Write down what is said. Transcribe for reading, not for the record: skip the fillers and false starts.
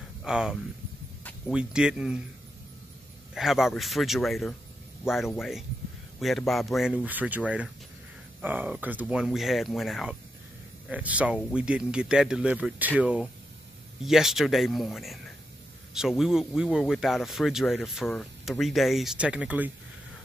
We didn't have our refrigerator right away. We had to buy a brand new refrigerator because the one we had went out. So we didn't get that delivered till yesterday morning. So we were without a refrigerator for 3 days technically.